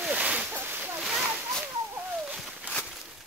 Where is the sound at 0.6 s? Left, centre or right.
Right.